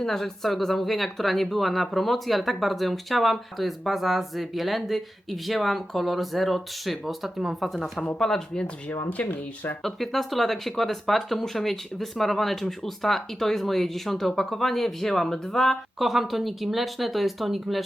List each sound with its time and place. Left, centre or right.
0.0 s speech: centre
8.9 s speech: left
9.8 s speech: centre